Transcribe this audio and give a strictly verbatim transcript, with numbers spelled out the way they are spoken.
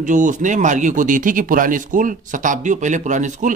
जो उसने मार्गी को दी थी कि पुरानी स्कूल, शताब्दियों पहले पुरानी स्कूल।